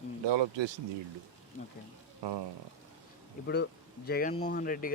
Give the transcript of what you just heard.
Develop చేసింది వీళ్ళు. Okay. ఇప్పుడు జగన్మోహన్ రెడ్డి.